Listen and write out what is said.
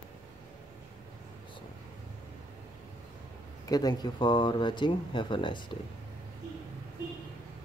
Okay, thank you for watching. Have a nice day.